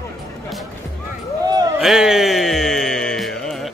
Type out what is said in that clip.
Hey! All right.